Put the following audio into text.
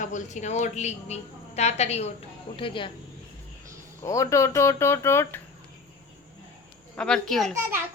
বলছি না, ওঠ, লিখবি, তাড়াতাড়ি ওঠ, উঠে যা, ওঠ ওঠ ওঠ ওঠ ওঠ। আবার কি হলো?